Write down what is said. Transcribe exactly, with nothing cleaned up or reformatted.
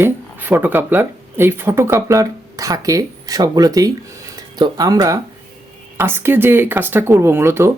ফটোকাপলার, এই ফটোকাপলার থাকে সবগুলোতেই। তো আমরা আজকে যে কাজটা করব মূলত।